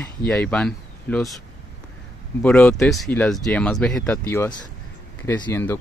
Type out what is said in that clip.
Y ahí van los brotes y las yemas vegetativas creciendo.